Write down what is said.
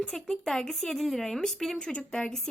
Teknik Dergisi 7 liraymış. Bilim Çocuk Dergisi.